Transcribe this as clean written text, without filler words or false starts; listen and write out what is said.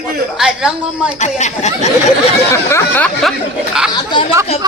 அதுதாங்க அம்மா இப்போ. அதான.